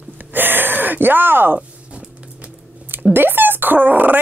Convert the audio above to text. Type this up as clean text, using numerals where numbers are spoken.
Y'all, this is crazy.